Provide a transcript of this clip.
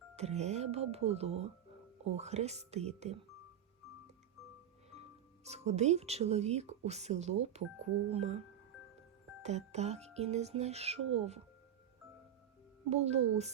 Треба було охрестити. Сходив чоловік у село по кума, та так і не знайшов. Було у